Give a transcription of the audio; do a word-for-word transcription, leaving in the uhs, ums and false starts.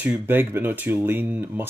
Too big but not too lean.